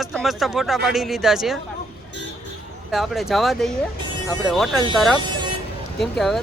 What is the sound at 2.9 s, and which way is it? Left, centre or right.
Speech, centre.